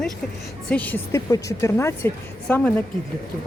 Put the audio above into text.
Книжки це з 6 по 14 саме на підлітків.